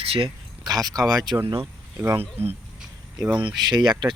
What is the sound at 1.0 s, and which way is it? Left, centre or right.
Speech, right.